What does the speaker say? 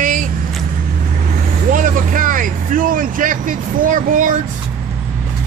One of a kind, fuel injected floorboards.